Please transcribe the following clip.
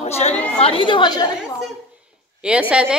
Rogério, marido e Rogério. Esse é.